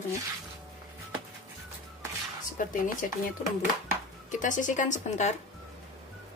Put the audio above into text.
Seperti ini jadinya itu lembut. Kita sisihkan sebentar.